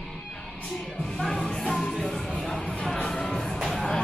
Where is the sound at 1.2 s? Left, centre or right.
Centre.